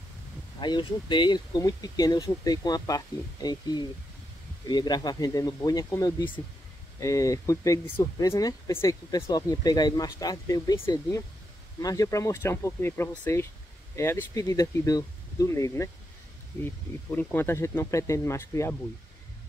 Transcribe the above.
Aí eu juntei, ele ficou muito pequeno, eu juntei com a parte em que eu ia gravar vendendo boi, né? Como eu disse, fui pego de surpresa, né? Pensei que o pessoal vinha pegar ele mais tarde, veio bem cedinho. Mas deu pra mostrar um pouquinho aí pra vocês a despedida aqui do nego, né? E por enquanto a gente não pretende mais criar boi.